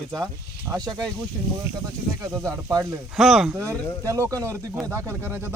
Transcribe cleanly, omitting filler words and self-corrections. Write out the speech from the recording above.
अशा काही गोष्टींमुळे कदाचित एखादं झाड पाडलं तर त्या लोकांवरती गुन्हे दाखल करण्याच्या.